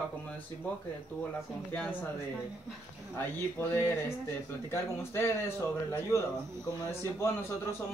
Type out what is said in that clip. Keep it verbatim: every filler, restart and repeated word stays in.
Como decís vos, que tuvo la confianza de allí poder este, platicar con ustedes sobre la ayuda, ¿va? Y como decís vos, nosotros somos